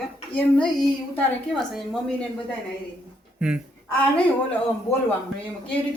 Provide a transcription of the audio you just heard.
એમ નહીં, ઈ ઉતારે કેવા છે મમ્મીને ને બધાને આવી રીતે. આ નહીં, ઓલો આમ બોલવામાં એમ કેવી રીતે.